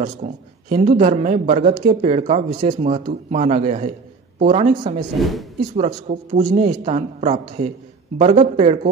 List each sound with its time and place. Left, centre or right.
0.0 s a man's voice: right
5.2 s speech: centre
5.8 s a man's voice: right